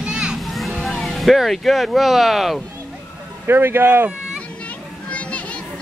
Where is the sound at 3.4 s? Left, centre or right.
Right.